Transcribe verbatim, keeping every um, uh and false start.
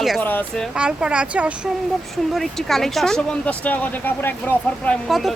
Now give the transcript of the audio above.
করা আছে। পাল করা আছে, অসম্ভব সুন্দর একটি কালেকশন। চারশো পঞ্চাশ টাকা গজের কাপড়, একবার অফার প্রায়। কত?